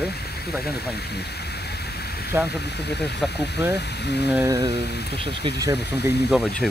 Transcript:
Tutaj tędy fajnie przynieść. Chciałem zrobić sobie też zakupy troszeczkę dzisiaj, bo są gamingowe dzisiaj.